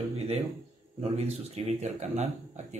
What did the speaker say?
El video, no olvides suscribirte al canal, activar.